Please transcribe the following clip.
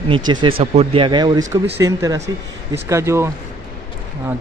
नीचे से सपोर्ट दिया गया। और इसको भी सेम तरह से इसका जो